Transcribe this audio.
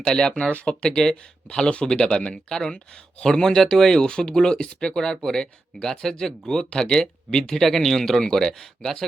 তাহলে আপনারা সবথেকে ভালো সুবিধা পাবেন। কারণ হরমোন জাতীয় এই ওষুধগুলো স্প্রে করার পরে গাছের যে গ্রোথ থাকে, বৃদ্ধিটাকে নিয়ন্ত্রণ করে গাছের।